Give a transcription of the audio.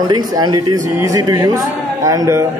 And it is easy to use and.